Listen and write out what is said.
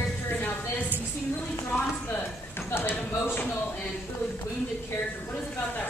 Character and now this, you seem really drawn to that like emotional and really wounded character. What is it about that